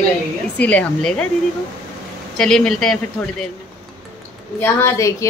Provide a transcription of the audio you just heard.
इसीलिए हम ले गए दीदी को। चलिए मिलते हैं फिर थोड़ी देर में। यहाँ देखिए।